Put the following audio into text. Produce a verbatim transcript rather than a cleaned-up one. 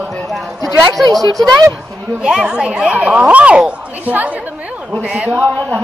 Did you actually shoot today? Yes, I did. Oh. We shot to the moon, babe.